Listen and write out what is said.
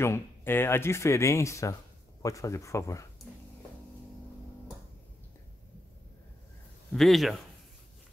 A diferença... Pode fazer, por favor. Veja.